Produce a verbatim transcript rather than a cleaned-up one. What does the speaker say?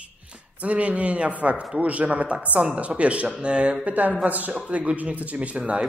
Co nie zmienia faktu, że mamy tak, sondaż. Po pierwsze, pytałem was się, o której godzinie chcecie mieć ten live.